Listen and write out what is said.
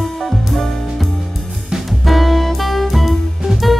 (no speech)